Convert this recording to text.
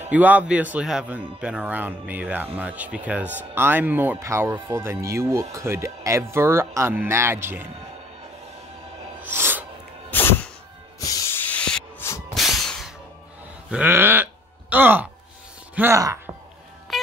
You obviously haven't been around me that much because I'm more powerful than you could ever imagine.